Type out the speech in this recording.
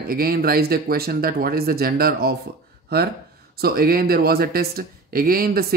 Again raised a question that what is the gender of her. So again there was a test. Again the